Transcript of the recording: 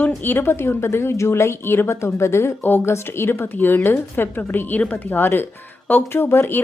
June 29, July 29, August 27, February 26, October.